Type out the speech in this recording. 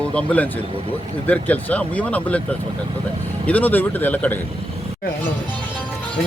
Ambulance ಇರ್ಬೋದು, ಇದರ ಕೆಲಸ ಈವನ್ ಆಂಬುಲೆನ್ಸ್ ಕಳಿಸ್ಬೇಕಾಗ್ತದೆ. ಇದನ್ನು ದಯವಿಟ್ಟು ಎಲ್ಲ ಕಡೆ ಹೇಳಿ.